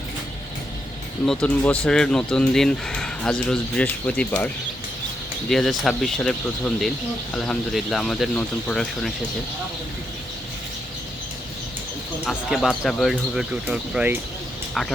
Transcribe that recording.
নতুন বছরের নতুন দিন, আজ রোজ বৃহস্পতিবার, 2026 সালের প্রথম দিন। আলহামদুলিল্লাহ আমাদের নতুন প্রোডাকশন এসেছে। আজকে বাচ্চা বের হবে টোটাল প্রায়।